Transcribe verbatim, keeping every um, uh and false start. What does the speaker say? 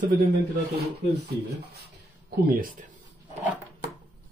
Să vedem ventilatorul în sine, cum este.